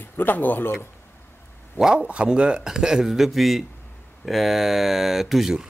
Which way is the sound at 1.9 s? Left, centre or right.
Right.